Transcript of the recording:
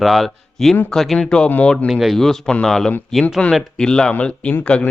இன்கக்னிட்டோ mode நீங்கள் use பண்ணாலும் internet இல்லாமல்.